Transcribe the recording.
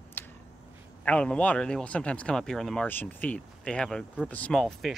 Out in the water, they will sometimes come up here in the marsh and feed. They have a group of small fish.